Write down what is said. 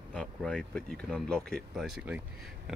upgrade, but you can unlock it basically.